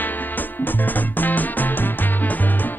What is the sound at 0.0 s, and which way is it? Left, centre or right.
Music, left.